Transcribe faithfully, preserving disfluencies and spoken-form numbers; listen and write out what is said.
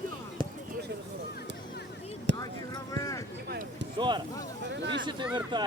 Жора, навіщо ти вертаєшся?